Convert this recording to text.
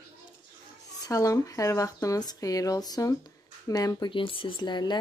Salam, hər vaxtınız xeyir olsun. Mən bugün sizlərlə